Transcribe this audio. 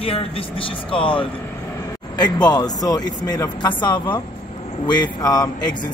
Here, this dish is called egg balls. So it's made of cassava with eggs.